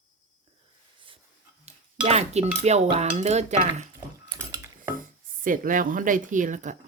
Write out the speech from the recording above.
ย่ากินเปรี้ยวหวานเด้อจ้า เสร็จแล้วเขาได้ทีแล้วก็